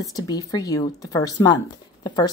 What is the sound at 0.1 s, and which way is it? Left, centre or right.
A woman's voice, centre.